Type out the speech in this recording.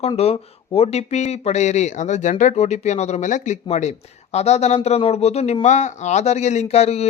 ಕೊಂಡು OTP ಪಡೆಯಿರಿ, ಅಂದರೆ ಜನರೇಟ್ OTP ಅನ್ನೋದ್ರ ಮೇಲೆ ಕ್ಲಿಕ್ ಮಾಡಿ. ಅದಾದ ನಂತರ ನೋಡ್ಬೋದು, ನಿಮ್ಮ ಆಧಾರ್ಗೆ ಲಿಂಕ್ ಆಗಿ.